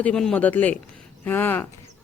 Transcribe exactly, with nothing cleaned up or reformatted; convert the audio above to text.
ती पण मदतले. हा.